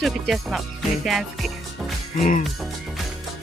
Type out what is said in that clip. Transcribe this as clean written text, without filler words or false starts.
చూపించేస్తున్నావు మీ ఫ్యాన్స్కి.